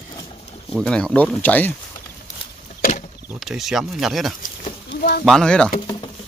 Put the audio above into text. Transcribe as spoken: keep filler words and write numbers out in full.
Ui, cái này họ đốt còn cháy. Đốt cháy xém, nhặt hết à? Vâng. Bán nó hết à?